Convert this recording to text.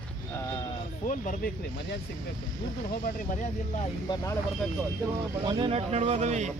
Phone ಬರ್ಬೇಕ್ರಿ, ಮರ್ಯಾದೆ ಸಿಗ್ಬೇಕು. ದೂರ ದೂರ ಹೋಗ್ಬೇಡ್ರಿ, ಮರ್ಯಾದೆ ಇಲ್ಲ. ಈಗ ನಾಳೆ ಬರ್ಬೇಕು. ಮೊನ್ನೆ ನಟ್ ನಡ್ಬೋದವಿ.